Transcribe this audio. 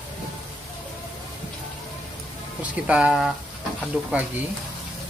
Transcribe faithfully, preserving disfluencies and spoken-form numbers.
Terus kita aduk lagi.